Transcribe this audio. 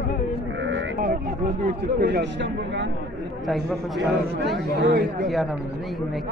Tagba qo'chqorimizni 22,5 22.